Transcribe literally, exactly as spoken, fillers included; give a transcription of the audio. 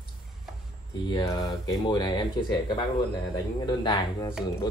Thì uh, cái mồi này em chia sẻ các bác luôn là đánh đơn đài, chúng ta sử dụng.